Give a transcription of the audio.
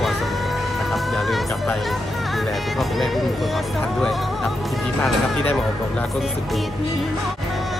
เสมอนะครับ อย่าลืมกลับไปดูแลคุณพ่อคุณแม่ผู้มีคุณของท่านด้วยนะครับยินดีมากเลยครับที่ได้มาอบรมแล้วก็รู้สึกดี